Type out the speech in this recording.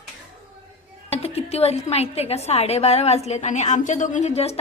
आता किती वाजलेत माहिती आहे का? 12:30 वाजलेत आणि आमच्या दोघांची जस्ट.